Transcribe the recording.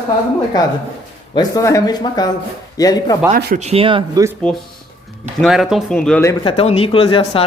Casa, molecada. Vai se tornar realmente uma casa. E ali pra baixo tinha dois poços, que não era tão fundo. Eu lembro que até o Nicolas e a Sara